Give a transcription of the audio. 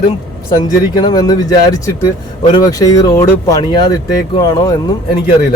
സഞ്ചരിക്കണം എന്ന് വിചാരിച്ചിട്ട് ഒരുപക്ഷെ ഈ റോഡ് പണിയാതിട്ടേക്കുവാണോ എന്നും എനിക്കറിയില്ല.